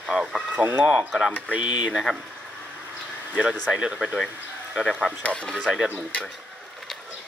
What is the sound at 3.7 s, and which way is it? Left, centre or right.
Speech, centre.